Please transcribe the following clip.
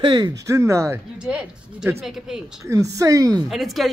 Page, didn't I? You did. You did make a page. Insane. And it's getting